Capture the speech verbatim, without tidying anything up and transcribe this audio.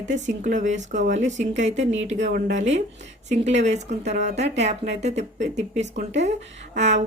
అయితే సింక్లో వేసుకోవాలి. సింక్ అయితే నీట్గా ఉండాలి. సింక్లో వేసుకున్న తర్వాత ట్యాప్ని అయితే తిప్పి తిప్పేసుకుంటే ఆ.